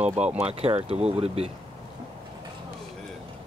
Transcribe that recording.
About my character, what would it be? Shit.